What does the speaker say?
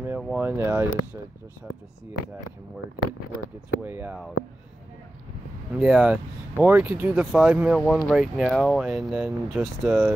Minute one. I just have to see if that can work its way out. Yeah, or you could do the 5-minute one right now and then just